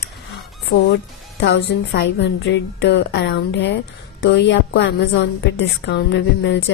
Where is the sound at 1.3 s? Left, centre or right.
Left.